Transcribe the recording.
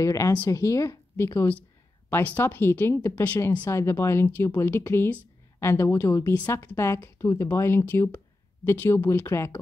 Your answer here, because by stop heating, the pressure inside the boiling tube will decrease and the water will be sucked back to the boiling tube. The tube will crack.